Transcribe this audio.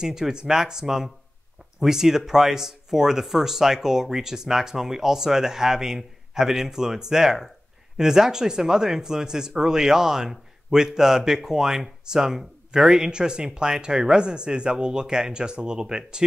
To its maximum, we see the price for the first cycle reach its maximum. We also had the halving have an influence there. And there's actually some other influences early on with Bitcoin, some very interesting planetary resonances that we'll look at in just a little bit too.